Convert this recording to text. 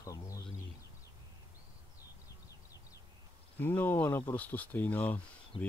Famózní. No a naprosto stejná věc.